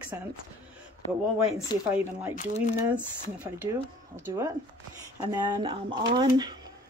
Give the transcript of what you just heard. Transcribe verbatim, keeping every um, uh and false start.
Sense. But we'll wait and see if I even like doing this. And if I do, I'll do it. And then um, on